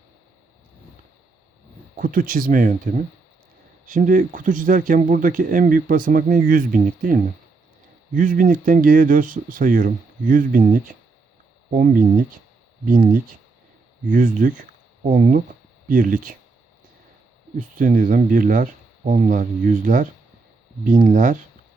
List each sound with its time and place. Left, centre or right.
2.0 s speech: right
17.6 s speech: right